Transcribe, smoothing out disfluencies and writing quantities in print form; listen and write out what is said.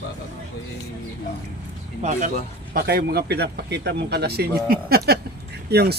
Baka ako'y hindi ba? Baka yung mga pinapakita mong kalasin yung